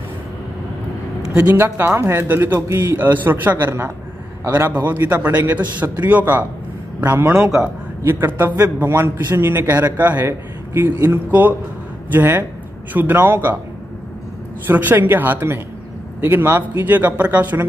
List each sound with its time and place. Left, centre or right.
1.3 s a man's voice: right
14.7 s a man's voice: right